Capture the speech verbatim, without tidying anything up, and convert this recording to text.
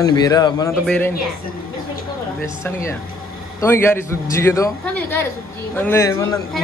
बेरा मना तो बेरा ही नहीं। बेसन क्या तो ही क्या सूजी के तो। हम कह रहे सूजी। अरे मना।